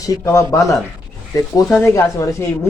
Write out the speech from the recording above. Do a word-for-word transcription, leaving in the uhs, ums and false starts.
শিক কাবাব বানান, তো কোথা থেকে আসে, মানে সেই?